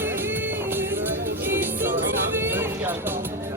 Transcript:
İyisin tabii.